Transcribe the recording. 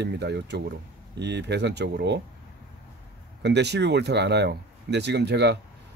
됩니다. 이쪽으로, 이 배선 쪽으로. 근데 12V가 안 와요. 근데 지금 제가